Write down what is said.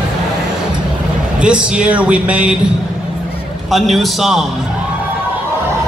This year we made a new song.